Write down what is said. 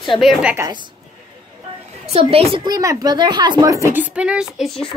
So be right back, guys. So basically, my brother has more fidget spinners. It's just